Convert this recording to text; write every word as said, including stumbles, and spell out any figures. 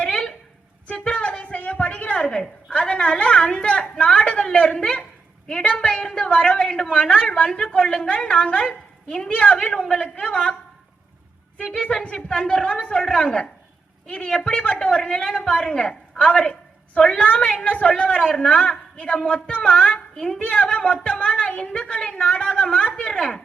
பேரில் சித்திரவதை செய்யப்படுகிறார்கள். அதனால அந்த நாடுகள்ல இருந்து இடம்பெயர்ந்து வர வேண்டுமானால் வந்து கொள்ளுங்கள், நாங்கள் இந்தியாவில் உங்களுக்கு சிட்டிசன்ஷிப் தந்துடுறோம்னு சொல்றாங்க. இது எப்படிப்பட்ட ஒரு நிலைன்னு பாருங்க. அவர் சொல்லாம என்ன சொல்ல வர்றாருன்னா, இத மொத்தமா இந்தியாவை மொத்தமா நான் இந்துக்களின் நாடாக மாத்திடுறேன்.